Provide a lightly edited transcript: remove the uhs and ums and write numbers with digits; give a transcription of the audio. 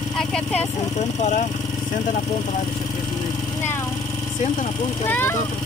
Aqui até essa. Tentando parar. Senta na ponta lá, deixa eu ver. Não. Senta na ponta, quero rodar.